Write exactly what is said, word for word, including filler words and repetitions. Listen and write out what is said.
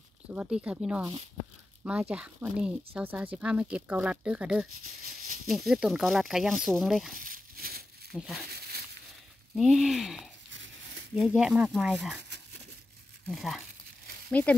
สวัสดีค่ะพี่น้อง มาจ้ะวันนี้สาวๆสิพามาเก็บเกาลัดเด้อค่ะเด้อ นี่คือต้นเกาลัดค่ะยังสูงเลยค่ะ นี่ค่ะ นี่ เยอะแยะมากมายค่ะ นี่ค่ะ มีแต่